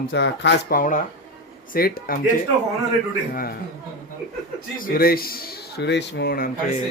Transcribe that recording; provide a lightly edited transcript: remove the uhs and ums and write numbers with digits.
आमचा खास पाहुणा सेठ आमचे. Guest of honour आहे टुडे. हा. सुरेश म्हणून आमचे.